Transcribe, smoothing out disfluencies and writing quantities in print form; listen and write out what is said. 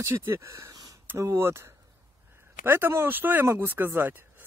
Вот. Поэтому что я могу сказать?